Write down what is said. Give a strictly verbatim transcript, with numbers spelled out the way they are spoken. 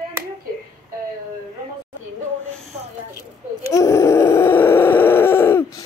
Diyor ki e, Ramazan orada insan yani.